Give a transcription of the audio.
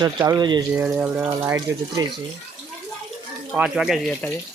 ચાલુ થઈ જશે અને આપણે લાઇટ જો જતી રહી છે. 5 વાગ્યા છે અત્યારે.